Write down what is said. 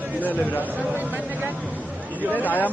İlerle biraz. İlerle ayağıma.